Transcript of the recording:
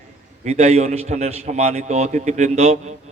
বিদায়ী অনুষ্ঠানের সম্মানিত অতিথিবৃন্দ,